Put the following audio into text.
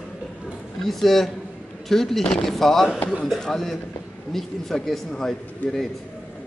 Diese tödliche Gefahr für uns alle nicht in Vergessenheit gerät.